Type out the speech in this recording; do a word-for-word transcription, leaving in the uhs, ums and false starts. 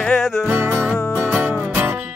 Together.